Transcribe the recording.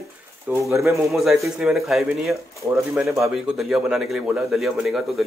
तो घर में मोमोज आए थे इसलिए मैंने खाए भी नहीं है। और अभी मैंने भाभी को दलिया बनाने के लिए बोला, दलिया बनेगा तो दलिया।